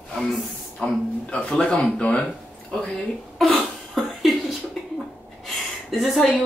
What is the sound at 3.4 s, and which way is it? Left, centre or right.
Cough, centre.